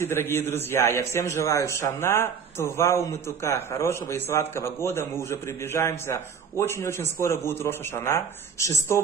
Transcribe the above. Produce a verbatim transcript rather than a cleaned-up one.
Дорогие друзья, я всем желаю шана това умутука, хорошего и сладкого года. Мы уже приближаемся, очень-очень скоро будет Рош ха-Шана, шестого.